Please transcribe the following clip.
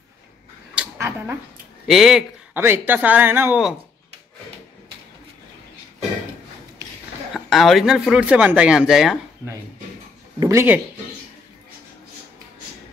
आधा ना? एक, अबे इतना सारा है ना वो। ओरिजिनल फ्रूट से बनता है क्या हमचा यहाँ? नहीं। डुप्लीकेट।